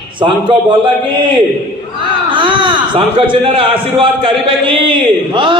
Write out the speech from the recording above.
ଶଙ୍ଖ ଭଲ କି? ଶଙ୍ଖ ଚିହ୍ନରେ ଆଶୀର୍ବାଦ କରିବେ କି?